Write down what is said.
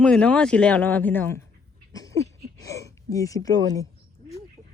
มื้อเนาะสิแล้วแล้วอะพี่น้อง 20 โลนี่